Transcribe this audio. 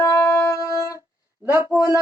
लपून.